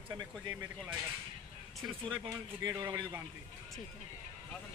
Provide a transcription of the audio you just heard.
अच्छा, मेरे को ये मेरे को लाएगा सिर्फ सूरज पवन गुड्डियां डोरा वाली दुकान थी। ठीक है।